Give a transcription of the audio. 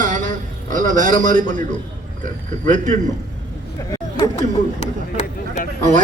ஆனா அதெல்லாம் வேற மாதிரி பண்ணிடுவோம், வெட்டிடணும். அவன்.